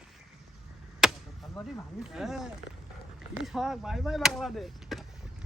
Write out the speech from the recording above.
কি শখ, bye bye Bangladesh.